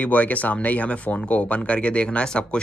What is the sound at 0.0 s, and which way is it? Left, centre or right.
Speech, left.